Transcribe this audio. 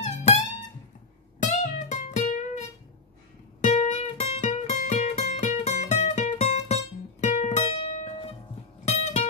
(no speech)